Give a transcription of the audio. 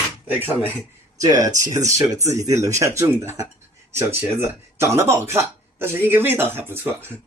大家看没？这茄子是我自己在楼下种的小茄子，长得不好看，但是应该味道还不错。